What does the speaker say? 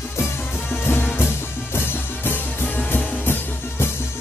(no speech)